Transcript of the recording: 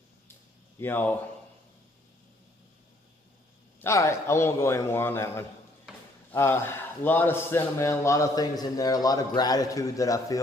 You know, all right, I won't go any more on that one. A lot of sentiment, a lot of things in there, a lot of gratitude that I feel.